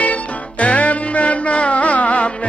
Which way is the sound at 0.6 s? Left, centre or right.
Left.